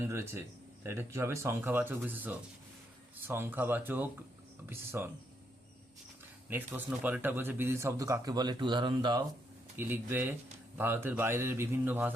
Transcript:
রয়েছে, এটা কি হবে? সংখ্যাবাচক বিশেষণ, সংখ্যাবাচক বিশেষণ। নেক্সট প্রশ্ন পরেরটা বলছে বিদেশি শব্দ কাকে বলে, একটু উদাহরণ দাও। কি লিখবে? ভারতের বাইরের বিভিন্ন ভাষা।